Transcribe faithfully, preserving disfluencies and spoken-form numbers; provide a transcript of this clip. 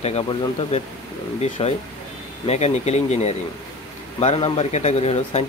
টাকা পর্যন্ত। বিষয় মেকানিক্যাল ইঞ্জিনিয়ারিং। বারো নম্বর ক্যাটাগরি হলো।